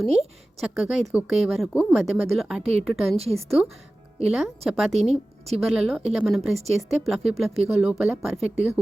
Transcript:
చక్కగా ఇది కుక్ అయ్యే వరకు మధ్య మధ్యలో అటు ఇటు టర్న్ చేస్తూ ఇలా చపాతీని చివర్లలో ఇలా మనం ప్రెస్ చేస్తే ప్లఫీ ప్లఫీగా లోపల పర్ఫెక్ట్గా.